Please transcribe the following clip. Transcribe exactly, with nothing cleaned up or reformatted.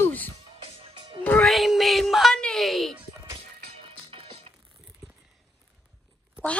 Bring me money! What?